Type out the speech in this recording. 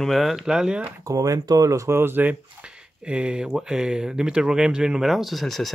Numeralia, como ven, todos los juegos de Limited Run Games bien numerados. Este es el